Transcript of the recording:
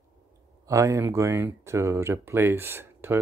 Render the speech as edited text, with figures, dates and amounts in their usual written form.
I am going to replace